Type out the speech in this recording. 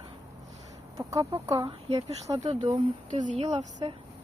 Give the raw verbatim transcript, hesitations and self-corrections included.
Пока-пока. Я пішла додому. Ти з'їла все?